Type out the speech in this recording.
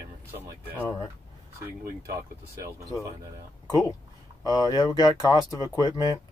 Something like that. All right. So we can talk with the salesman and find that out. Cool. Yeah, we got cost of equipment.